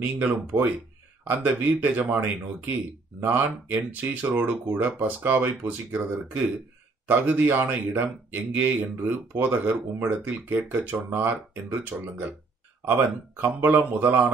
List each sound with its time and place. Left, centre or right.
0.0 s speech: right